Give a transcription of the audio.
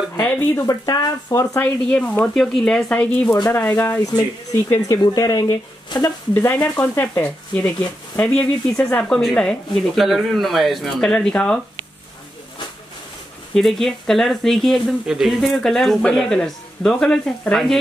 Heavy दुपट्टा, four side ये मोतियों की लेस आएगी, बॉर्डर आएगा, इसमें सीक्वेंस के बूटे रहेंगे, मतलब डिजाइनर कॉन्सेप्ट है। ये देखिए heavy heavy pieces आपको मिल रहा है। ये देखिए कलर भी बनवाया इसमें हमने। कलर दिखाओ, ये देखिए कलर्स देखिए एकदम खिलते हुए कलर्स, बढ़िया कलर्स, दो कलर्स है। रेंज।